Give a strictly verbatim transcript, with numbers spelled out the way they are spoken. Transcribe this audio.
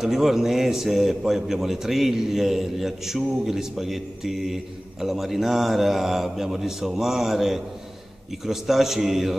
Livornese, poi abbiamo le triglie, le acciughe, gli spaghetti alla marinara, abbiamo il riso mare, i crostacei.